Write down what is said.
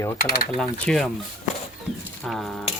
ดี๋ยวเรากำลังเชื่อม